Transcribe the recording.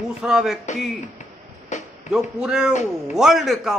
दूसरा व्यक्ति जो पूरे वर्ल्ड का